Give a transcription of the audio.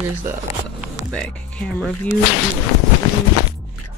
Here's the back camera view.